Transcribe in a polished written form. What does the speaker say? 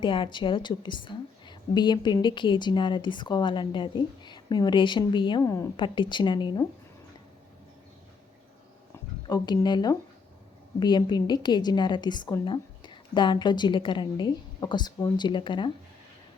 తయారు చేయాలో చూపిస్తాను. బియ్యం పిండి కేజీన్నర తీసుకోవాలండి. అది మేము రేషన్ బియ్యం పట్టించిన నేను. ఒక గిన్నెలో బియ్యం పిండి కేజీన్నర తీసుకున్నా. దాంట్లో జీలకర్ర అండి, ఒక స్పూన్ జీలకర్ర.